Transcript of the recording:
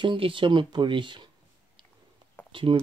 Tingui, se me por isso.